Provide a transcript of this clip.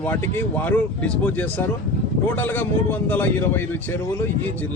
వాటికి వారు డిస్పోజ్ చేస్తారు. టోటల్గా 325 చెరువులు ఈ జిల్లా.